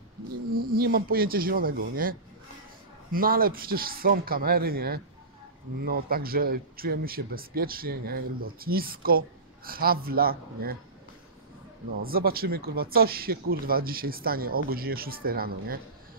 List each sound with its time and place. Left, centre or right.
0.5 s speech: right
12.0 s speech: right